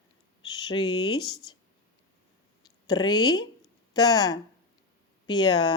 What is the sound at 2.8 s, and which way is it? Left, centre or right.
Speech, centre.